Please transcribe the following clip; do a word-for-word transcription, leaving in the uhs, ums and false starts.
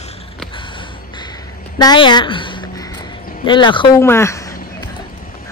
Đây ạ. À. Đây là khu mà.